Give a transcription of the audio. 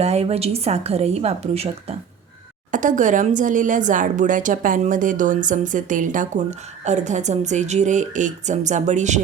गुळाऐवजी साखरही वापरू शकता. आता गरम झालेल्या जाड बुडाच्या पॅनमध्ये 2 चमचे तेल टाकून अर्धा चमचे जिरे, 1 चमचा बडीशेप.